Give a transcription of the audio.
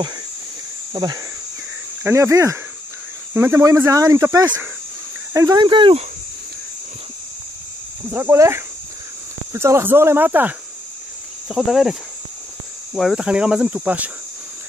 אבל אין לי אוויר. אם אתם רואים איזה הר אני מטפס, אין דברים כאלו. זה רק עולה. וצריך לחזור למטה. צריך עוד לרדת. וואי, בטח אני נראה מה זה מטופש.